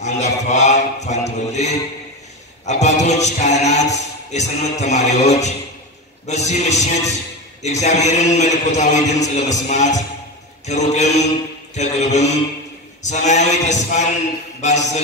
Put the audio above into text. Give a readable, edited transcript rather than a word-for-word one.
አንጋፋዋ ፋንቱ ወልዴ፣ አባቶች፣ ካህናት፣ የሰንበት ተማሪዎች፣ በዚህ ምሽት የእግዚአብሔርን መለኮታዊ ድምፅ ለመስማት ከሩቅም ከቅርብም ሰማያዊ ተስፋን ባዘ።